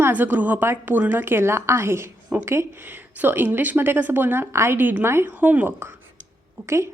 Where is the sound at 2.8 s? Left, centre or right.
Right.